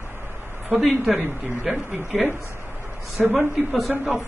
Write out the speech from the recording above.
For the interim dividend, it gets 70% of